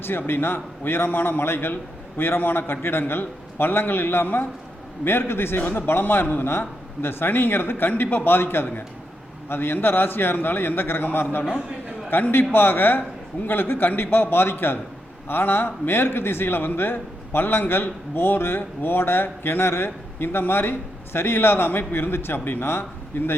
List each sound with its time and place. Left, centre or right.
0.0 s a man's voice: left
5.0 s a man's voice: left
5.7 s a man's voice: left
8.3 s a man's voice: left
23.1 s a man's voice: left